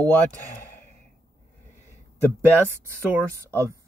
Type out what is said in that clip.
What? The best source of